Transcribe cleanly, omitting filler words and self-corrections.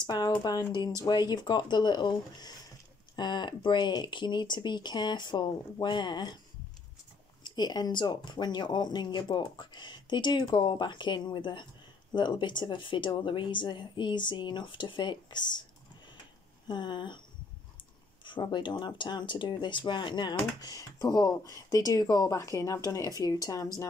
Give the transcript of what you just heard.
Spiral bindings where you've got the little break, you need to be careful where it ends up when you're opening your book. They do go back in with a little bit of a fiddle. They're easy enough to fix. Probably don't have time to do this right now, but they do go back in. I've done it a few times now.